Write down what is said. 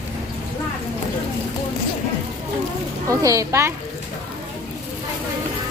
โอเค ไป